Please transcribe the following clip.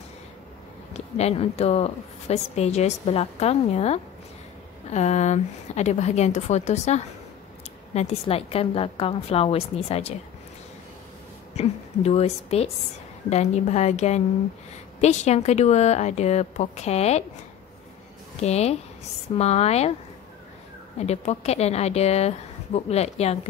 Okay, dan untuk first pages belakangnya ada bahagian untuk photos lah. Nanti slidekan belakang flowers ni saja. Dua space. Dan di bahagian page yang kedua ada pocket. Okay, smile. Ada pocket dan ada booklet yang